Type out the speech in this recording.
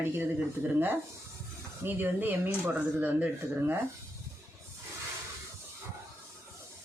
மடிக்கிறதுக்கு எடுத்துக்கிறோங்க. மீதி வந்து எம்மிங் போடுறதுக்கு இதை வந்து எடுத்துக்கிறோங்க.